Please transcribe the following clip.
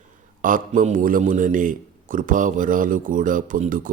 ఆత్మ మూలముననే కృపావరాలు కూడా.